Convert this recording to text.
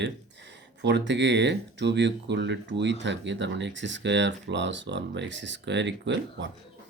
Four থেকে two বিয়োগ করলে টুই থাকে, তার মানে x square plus one by x square equal one.